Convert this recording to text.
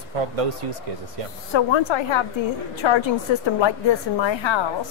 Support those use cases, yeah. So once I have the charging system like this in my house,